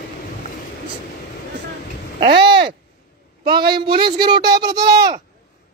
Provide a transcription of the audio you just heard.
اے په هغه امبولانس کې روټۍ پرته ده.